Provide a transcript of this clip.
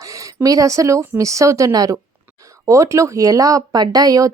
మీరు అసలు మిస్ అవుతున్నారు. ఓట్లు ఎలా పడ్డాయో.